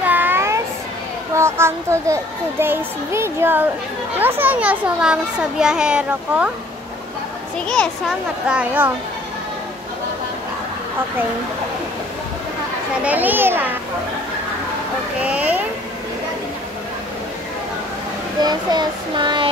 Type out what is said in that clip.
Guys! Welcome to today's video. Gusto niyo sumama sa biyahero ko? Sige, sama tayo. Okay. Sandali lang. Okay. This is my